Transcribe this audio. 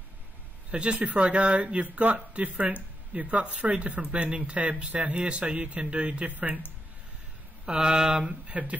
So just before I go, you've got three different blending tabs down here, so you can do different, have different.